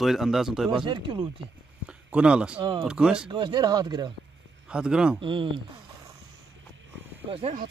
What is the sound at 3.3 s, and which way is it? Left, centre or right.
Speech, centre.